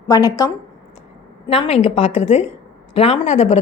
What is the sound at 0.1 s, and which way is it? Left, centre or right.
A woman's voice, centre.